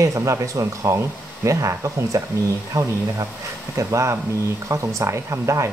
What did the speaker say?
สำหรับในส่วนของเนื้อหาก็คงจะมีเท่านี้นะครับ ถ้าเกิดว่ามีข้อสงสัยทำได้